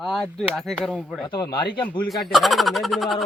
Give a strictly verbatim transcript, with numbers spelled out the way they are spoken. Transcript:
આ બધું હાથે કરવું પડે. હા તો મારી કેમ ભૂલ કાઢી? મેં વારો.